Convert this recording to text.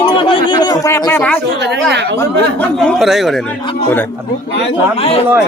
เท่าไหร่ก็ได้นี่ ตัวไหน 300